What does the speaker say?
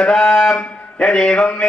యదేవం.